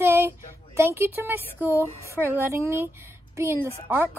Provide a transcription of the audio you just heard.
Say thank you to my school for letting me be in this art.